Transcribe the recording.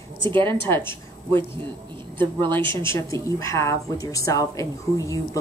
To get in touch with the relationship that you have with yourself and who you